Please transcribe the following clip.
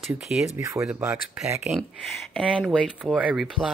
Two kids before the box packing and wait for a reply.